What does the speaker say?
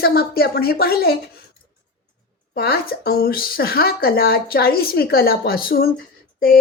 समाप्ती आपण हे पाहिले. 5 अंश 6 कला 40 विकलापासून ते.